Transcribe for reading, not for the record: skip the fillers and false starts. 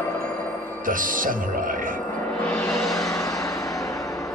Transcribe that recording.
The samurai.